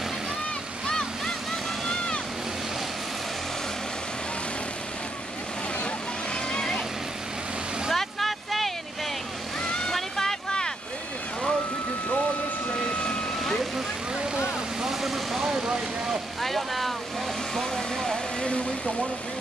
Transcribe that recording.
Let's not say anything. 25 laps. Rhodes in control of this race. It's a scramble for spot number 5 right now. I don't know. Right now ahead of Andrew Leake, the one of.